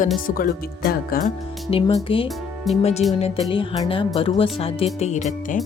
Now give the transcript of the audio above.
ಕನಸುಗಳು ಬಿದ್ದಾಗ ನಿಮಗೆ ನಿಮ್ಮ ಜೀವನದಲ್ಲಿ ಹಣ ಬರುವ ಸಾಧ್ಯತೆ ಇರುತ್ತೆ.